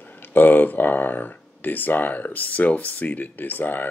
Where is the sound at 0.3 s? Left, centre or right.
Left.